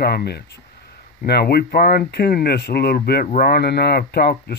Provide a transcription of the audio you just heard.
Comments. Now, we fine-tuned this a little bit. Ron and I have talked to